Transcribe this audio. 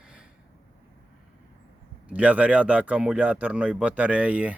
Для заряду акумуляторної батареї.